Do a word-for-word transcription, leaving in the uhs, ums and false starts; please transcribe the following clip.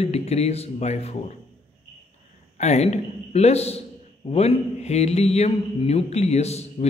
Decrease by four and plus one helium nucleus will.